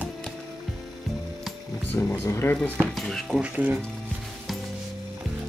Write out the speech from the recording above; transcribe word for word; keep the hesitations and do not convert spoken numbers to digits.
Максима Загреби, скільки ж коштує?